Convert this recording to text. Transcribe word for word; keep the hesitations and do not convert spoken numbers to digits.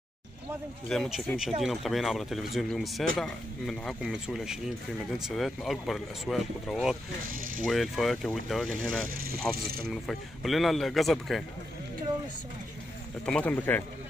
زي ما أنتم شايفين مشاهدينا ومتابعينا عبر تلفزيون اليوم السابع، معاكم من سوق العشرين في مدينة السادات، من أكبر الأسواق الخضروات والفواكه والدواجن هنا في محافظة المنوفية. قول لنا الجزر بكام؟ كيلو ونص. الطماطم بكام؟